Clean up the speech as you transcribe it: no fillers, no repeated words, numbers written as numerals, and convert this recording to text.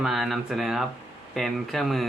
มานำเสนอครับเป็นเครื่องมือ